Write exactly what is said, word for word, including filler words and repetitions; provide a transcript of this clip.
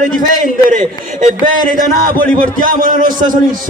Difendere. Ebbene, da Napoli portiamo la nostra solidarietà.